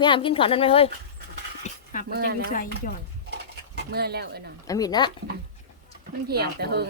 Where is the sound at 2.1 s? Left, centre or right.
Right.